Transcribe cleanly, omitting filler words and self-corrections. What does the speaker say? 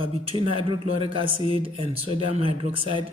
Between hydrochloric acid and sodium hydroxide.